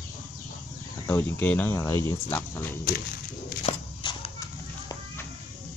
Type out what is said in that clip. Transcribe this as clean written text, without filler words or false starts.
តូចជាងគេហ្នឹងឥឡូវយើងស្ដាប់សំឡេងវា។